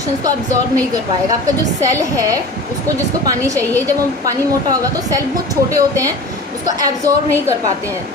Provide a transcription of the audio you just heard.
को एब्जॉर्ब नहीं कर पाएगा। आपका जो सेल है उसको जिसको पानी चाहिए, जब वो पानी मोटा होगा तो सेल बहुत छोटे होते हैं, उसको एब्जॉर्ब नहीं कर पाते हैं।